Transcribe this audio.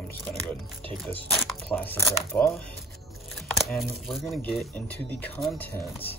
I'm just gonna go ahead and take this plastic wrap off, and we're gonna get into the contents.